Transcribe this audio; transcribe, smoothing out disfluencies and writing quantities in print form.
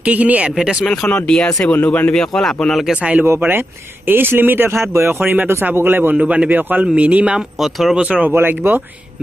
বাকীখিনি এডভাৰটাইজমেণ্টখনত দিয়া আছে বন্ধু বান্ধৱীসকল, আপোনালোকে চাই ল'ব পাৰে। এইজ লিমিট অৰ্থাৎ বয়সৰ সীমাটো চাব গ'লে বন্ধু বান্ধৱীসকল, মিনিমাম 18 বছৰ হ'ব লাগিব।